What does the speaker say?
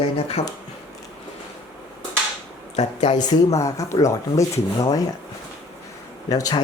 นะครับ ตัดใจซื้อมาครับหลอดยังไม่ถึง100อ่ะ แล้วใช้